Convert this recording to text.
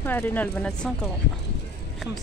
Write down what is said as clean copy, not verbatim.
واعرين البنات 5 اورو.